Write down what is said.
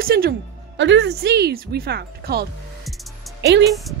Syndrome, a new disease we found called Alien.